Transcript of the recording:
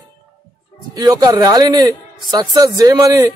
ఈ యొక్క ర్యాలీని సక్సెస్ చేయమని.